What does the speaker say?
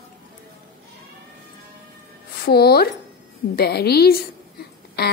4 berries.